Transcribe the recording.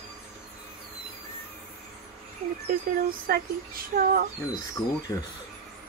Look at his little saggy chart. It looks gorgeous.